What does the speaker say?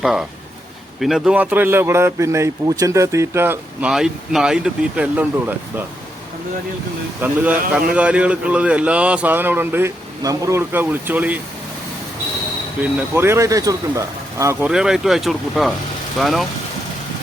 കേട്ടോ. പിന്നെ ഇത് മാത്രമല്ല, ഇവിടെ പിന്നെ ഈ പൂച്ചന്റെ തീറ്റ, നായിന്റെ തീറ്റ എല്ലാം ഉണ്ട് ഇവിടെ. ഇതാ കന്നുകാലികൾക്കുള്ളത് എല്ലാ സാധനവും ഇവിടെ ഉണ്ട്. നമ്പർ കൊടുക്കുക, വിളിച്ചോളി. പിന്നെ കൊറിയറായിട്ട് അയച്ചു കൊടുക്കണ്ട. ആ, കൊറിയറായിട്ടും അയച്ചു കൊടുക്കൂട്ടാ സാധനം.